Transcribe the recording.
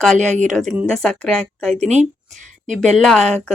ಖಾಲಿಯಾಗಿರೋದ್ರಿಂದ ಸಕ್ಕರೆ ಹಾಕ್ತಾಯಿದ್ದೀನಿ. ನೀವು ಬೆಲ್ಲ.